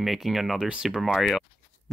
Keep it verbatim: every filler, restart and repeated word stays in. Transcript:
Making another Super Mario.